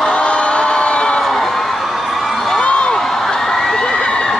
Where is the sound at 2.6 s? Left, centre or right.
Left.